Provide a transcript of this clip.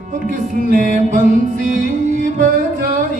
किसने बंसी बजाई।